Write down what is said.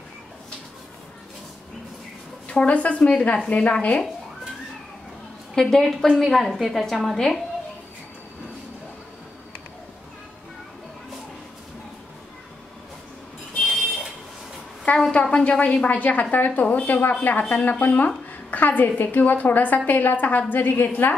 थोडंसंच मीठ घातलेलं आहे. हे देठ पण मी घालते त्याच्यामध्ये. काय होतं, आपण जेव्हा ही भाजी हाताळतो तेव्हा आपल्या हातांना पण मग खाज येते किंवा थोडासा तेलाचा हात जरी घेतला.